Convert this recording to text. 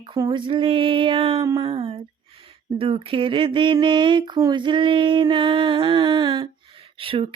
খুঁজলি আমার, দুঃখের দিনে খুঁজলি না। সুখ।